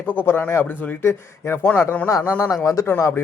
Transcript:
எப்போ கூப்பிட்றானே அப்படின்னு சொல்லிட்டு என் ஃபோன் அட்டன் பண்ணா, அண்ணா நாங்கள் வந்துட்டோம் அப்படின்னு.